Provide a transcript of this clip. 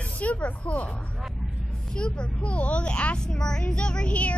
Super cool. Super cool. All the Aston Martins over here.